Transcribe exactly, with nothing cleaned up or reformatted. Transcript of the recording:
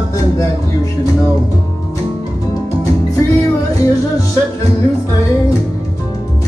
Something that you should know. Fever isn't such a new thing.